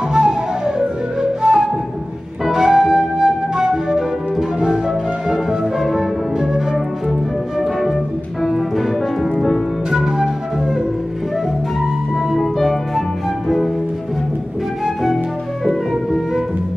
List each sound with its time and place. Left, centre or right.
0.1 s music: centre
1.4 s flute: centre
5.8 s music: centre
8.5 s music: centre
9.8 s flute: centre
12.3 s music: centre
15.6 s music: centre